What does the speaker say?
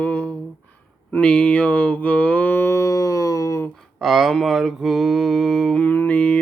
নিও গো, আমার ঘুম।